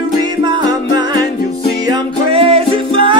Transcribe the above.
Read my mind, you'll see I'm crazy for.